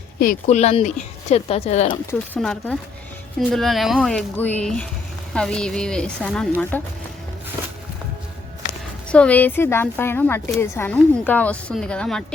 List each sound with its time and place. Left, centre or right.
0.2 s speech: left
2.0 s a woman's voice: centre
9.0 s a woman's voice: centre